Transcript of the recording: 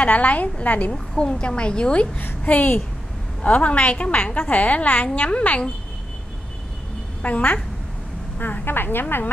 Đã lấy là điểm khung chân mày dưới. Thì ở phần này các bạn có thể là nhắm bằng mắt, các bạn nhắm bằng mắt.